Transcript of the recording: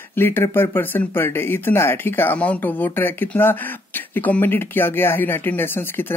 Litre per person per day, इतना है, ठीक है। Amount of water है कितना रिकमेंडेड किया गया है यूनाइटेड नेशंस की तरफ।